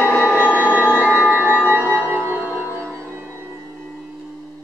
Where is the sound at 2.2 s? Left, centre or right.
Right.